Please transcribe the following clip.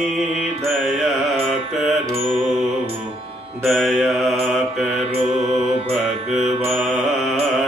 दया करो, दया करो भगवान।